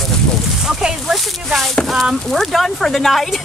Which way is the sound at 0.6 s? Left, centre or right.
Centre.